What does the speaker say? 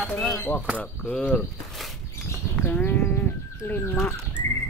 Wah, agar-agar. Regane 5.